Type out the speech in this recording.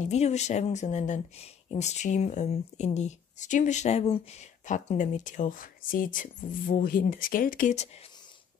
Die Videobeschreibung, sondern dann im Stream in die Streambeschreibung packen, damit ihr auch seht, wohin das Geld geht.